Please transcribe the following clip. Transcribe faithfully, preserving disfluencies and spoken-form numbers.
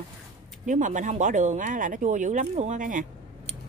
Nếu mà mình không bỏ đường á là nó chua dữ lắm luôn á cả nhà.